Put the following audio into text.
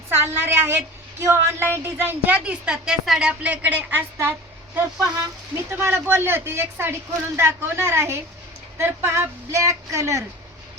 चालणारे आहेत किंवा ऑनलाईन डिझाईन ज्या दिसतात त्या साड्या आपल्याकडे असतात. तर पहा, मी तुम्हाला बोलले होते एक साडी खोलून दाखवणार आहे. तर पहा, ब्लॅक कलर.